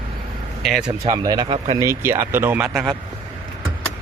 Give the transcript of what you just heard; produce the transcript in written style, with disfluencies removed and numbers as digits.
แอร์ฉ่ำๆเลยนะครับ คันนี้เกียร์อัตโนมัตินะครับ